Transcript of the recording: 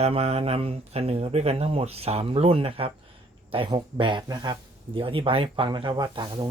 มานำเสนอด้วยกันทั้งหมด 3 รุ่นนะครับ แต่ 6 แบบนะครับ เดี๋ยวอธิบายให้ฟังนะครับว่าต่างกันตรง